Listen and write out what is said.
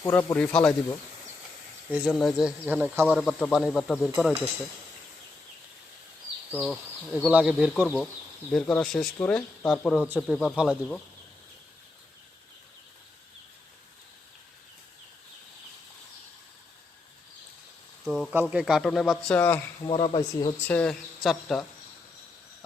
পুরোপুরি ফালাই দিব। এই জন্য যে এখানে খাবারের পাত্র, পানির পাত্র বের করা হইতেছে। তো এগুলো আগে বের করব, বের করা শেষ করে তারপরে হচ্ছে পেপার ফালাই দিব। তো কালকে কার্টুনে বাচ্চা মরা পাইছি হচ্ছে 4টা।